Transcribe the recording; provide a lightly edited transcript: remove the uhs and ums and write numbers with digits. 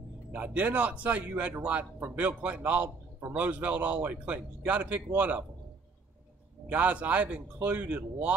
Now, I did not say you had to write from Bill Clinton from Roosevelt all the way to Clinton. You got to pick one of them. Guys, I've included